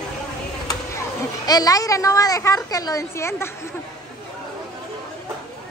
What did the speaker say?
El aire no va a dejar que lo encienda.